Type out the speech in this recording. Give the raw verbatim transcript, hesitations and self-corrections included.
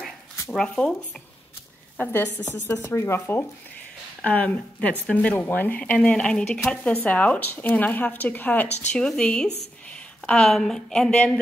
Ruffles of this. This is the three ruffle. Um, that's the middle one. And then I need to cut this out, and I have to cut two of these. Um, and then